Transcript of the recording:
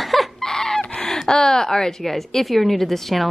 All right, you guys, if you're new to this channel,